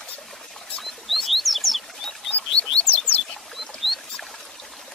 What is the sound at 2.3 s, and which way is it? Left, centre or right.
Bird, left.